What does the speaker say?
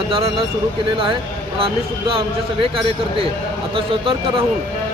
मतदारांना सुरू केलेलं आहे. पण आम्ही सुद्धा आमचे सगळे कार्यकर्ते आता सतर्क राहून.